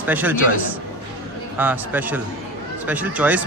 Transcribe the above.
Special choice, हाँ special choice.